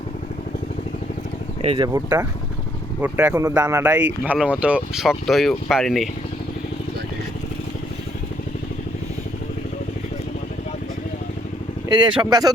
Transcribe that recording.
এই যে ভুট্টা, ভুট্টা এখনো দানাটাই ভালো মতো শক্ত হয়ে পারেনি। এই যে সব গাছেও।